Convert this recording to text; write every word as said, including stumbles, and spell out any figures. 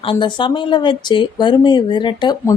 அந்த சமையலை வச்சு வறுமையை விரட்ட.